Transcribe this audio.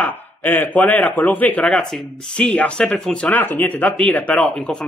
Qual era quello vecchio, ragazzi? Sì, ha sempre funzionato, niente da dire, però in confronto